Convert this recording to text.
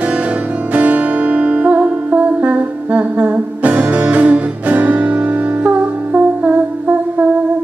(no speech)